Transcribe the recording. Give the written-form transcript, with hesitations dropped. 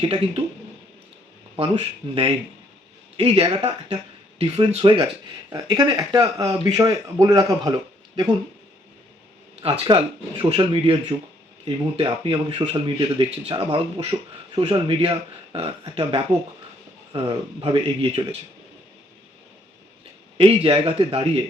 সেটা কিন্তু মানুষ নেয়নি। এই জায়গাটা একটা ডিফারেন্স হয়ে গেছে। এখানে একটা বিষয় বলে রাখা ভালো। দেখুন, আজকাল সোশ্যাল মিডিয়ার যুগ। এই মুহূর্তে আপনি আমাকে সোশ্যাল মিডিয়াতে দেখছেন, সারা ভারতবর্ষ সোশ্যাল মিডিয়া একটা ব্যাপক ভাবে এগিয়ে চলেছে। এই জায়গাতে দাঁড়িয়ে।